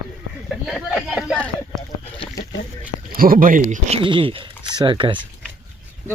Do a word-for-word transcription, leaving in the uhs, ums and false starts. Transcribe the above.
ઓ ભાઈ, સરકસ.